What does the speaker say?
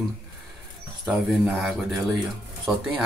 Você tá vendo a água dela aí, ó. Só tem